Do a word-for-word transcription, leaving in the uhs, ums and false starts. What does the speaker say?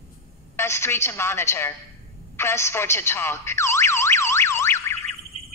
Press three to monitor. Press four to talk.